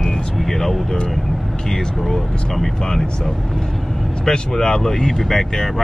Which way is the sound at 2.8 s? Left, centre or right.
Centre.